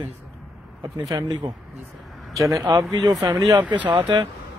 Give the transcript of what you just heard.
अपनी फैमिली को? जी सर। चलें, आपकी जो फैमिली आपके साथ है।